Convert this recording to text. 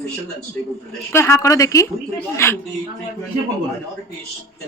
কই হা করো দেখি। কিসে ফোন করবে?